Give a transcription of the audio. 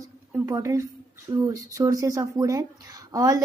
Important sources of food है। All.